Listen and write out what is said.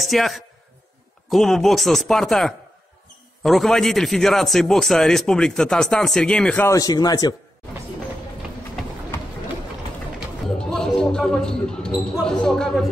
Гостях клуба бокса «Спарта» руководитель Федерации бокса Республики Татарстан Сергей Михайлович Игнатьев.